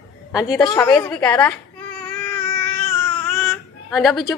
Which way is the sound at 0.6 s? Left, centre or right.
Centre.